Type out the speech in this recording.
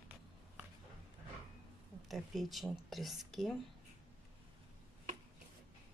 Это печень трески.